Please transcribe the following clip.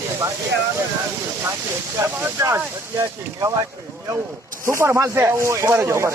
Super માલ છે. ઉભા રહેજો, ઉભા.